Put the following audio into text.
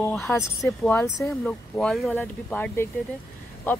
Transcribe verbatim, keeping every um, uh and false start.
Husk से पुआल से हम लोग पुआल वाला भी पार्ट देखते थे और।